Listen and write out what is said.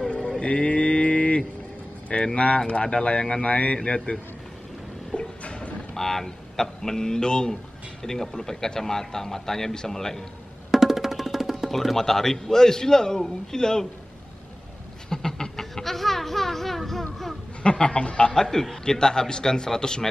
Ih, enak, nggak ada layangan naik, lihat tuh. Mantap, mendung. Jadi nggak perlu pakai kacamata, matanya bisa melek. Kalau ada matahari, wah silau, silau. Apa tuh? Kita habiskan 100 meter.